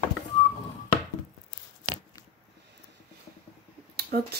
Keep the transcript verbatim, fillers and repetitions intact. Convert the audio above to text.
Ok.